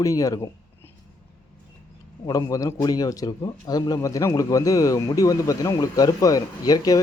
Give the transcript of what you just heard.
கூலிங்காக இருக்கும். உடம்பு பார்த்தீங்கன்னா கூலிங்காக வச்சுருக்கும். அதுவும் இல்லாமல் பார்த்தீங்கன்னா உங்களுக்கு வந்து முடி வந்து பார்த்தீங்கன்னா உங்களுக்கு கருப்பாயிரும், இயற்கையாகவே.